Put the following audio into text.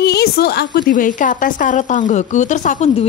Isuk aku diwehi kates karo tanggoku, terus aku duwe.